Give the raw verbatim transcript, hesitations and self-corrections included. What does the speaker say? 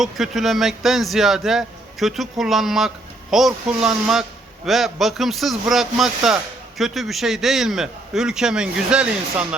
Çok kötülemekten ziyade kötü kullanmak, hor kullanmak ve bakımsız bırakmak da kötü bir şey değil mi? Ülkemin güzel insanları.